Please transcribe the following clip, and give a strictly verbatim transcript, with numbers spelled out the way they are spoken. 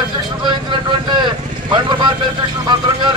అధ్యక్షత వహించినటువంటి మండల పార్టీ అధ్యక్షులు భద్రం గారు.